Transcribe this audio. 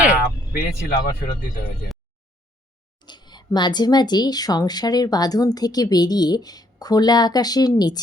পেয়েছিল, আবার ফেরত দিতে হয়েছে। মাঝে মাঝে সংসারের বাঁধন থেকে বেরিয়ে খোলা আকাশের নিচে।